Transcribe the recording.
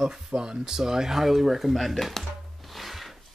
of fun, so I highly recommend it.